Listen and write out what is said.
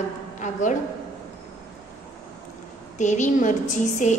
આગળ, તેરી મરજી સે.